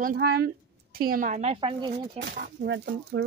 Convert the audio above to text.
One time, TMI, my friend gave me a tank top. We were